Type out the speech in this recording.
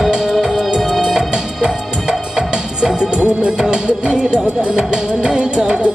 झटकून टाकते राखण गाणे जाग.